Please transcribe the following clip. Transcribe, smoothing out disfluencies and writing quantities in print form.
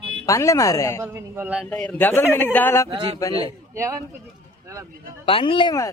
ಪನ್ಲೆ ಮಾರ್ರೆ, double meaning ದಾಲ ಪನ್ಲೆ ಪನ್ಲೆ ಮಾರ್ರೆ.